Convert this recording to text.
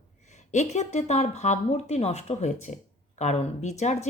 এক্ষেত্রে তাঁর ভাবমূর্তি নষ্ট হয়েছে, কারণ বিচার।